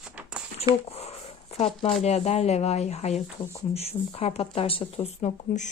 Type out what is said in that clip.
Çok Fatma Aliye'den Levai Hayat'ı okumuşum. Karpatlar Şatosu'nu okumuşum.